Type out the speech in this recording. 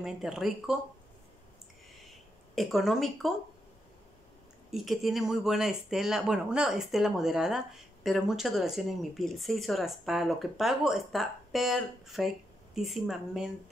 Rico, económico y que tiene muy buena estela, bueno, una estela moderada, pero mucha duración en mi piel, 6 horas para lo que pago está perfectísimamente.